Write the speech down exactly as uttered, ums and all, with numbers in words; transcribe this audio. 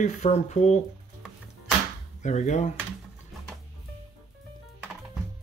Firm pull. There we go.